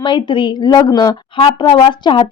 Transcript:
मैत्री, लग्न हा प्रवास चाहते.